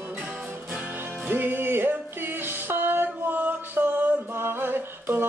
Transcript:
The empty sidewalks on my block.